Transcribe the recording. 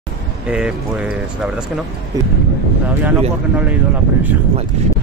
Pues la verdad es que no. Todavía no, porque no he leído la prensa. Vale.